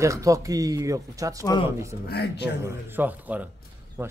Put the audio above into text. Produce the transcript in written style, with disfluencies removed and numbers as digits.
Toki yo'q, chatish qolgan deysizmi? Shoxni qarang.